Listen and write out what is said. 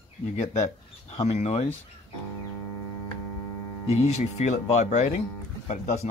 You get that humming noise. You can usually feel it vibrating, but it does